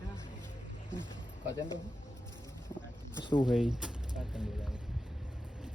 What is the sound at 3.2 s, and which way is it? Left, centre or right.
Speech, centre.